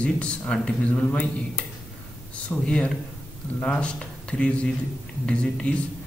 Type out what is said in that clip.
Digits are divisible by 8. So here last three digit is